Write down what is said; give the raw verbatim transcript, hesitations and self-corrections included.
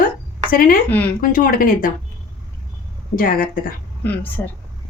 సరేనా? ఉమ్. కొంచెం ఉడకనిద్దాం జాగ్రత్తగా. ఉమ్, సరే.